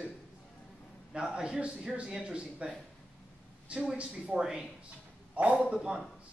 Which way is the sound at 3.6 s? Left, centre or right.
Right.